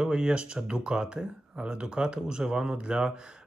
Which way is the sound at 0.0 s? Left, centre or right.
Centre.